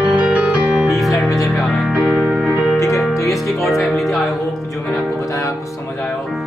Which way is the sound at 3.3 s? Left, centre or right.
Centre.